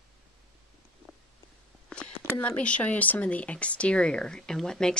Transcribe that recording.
And let me show you some of the exterior and what makes